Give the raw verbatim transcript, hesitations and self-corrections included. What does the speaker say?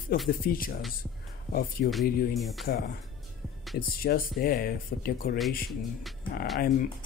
of the features of your radio in your car. It's just there for decoration. I'm